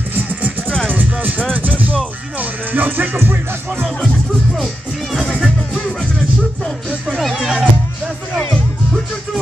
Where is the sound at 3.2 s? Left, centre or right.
Right.